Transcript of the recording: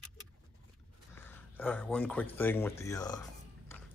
All right, one quick thing with the